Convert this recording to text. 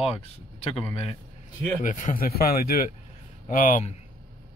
Logs. It took them a minute. Yeah. They finally do it.